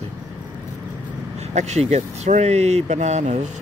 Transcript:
Actually, you get 3 bananas.